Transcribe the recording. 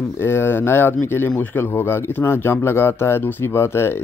नए आदमी के लिए मुश्किल होगा, इतना जंप लगाता है। दूसरी बात है।